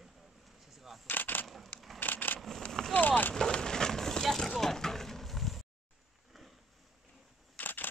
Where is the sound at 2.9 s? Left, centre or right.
Left.